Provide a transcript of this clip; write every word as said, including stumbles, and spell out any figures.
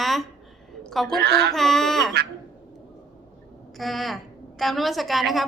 ขอบคุณปู่ค่ะ ค่ะกราบนมัสการนะคะ